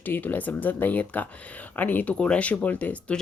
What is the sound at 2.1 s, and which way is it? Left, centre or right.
Speech, centre.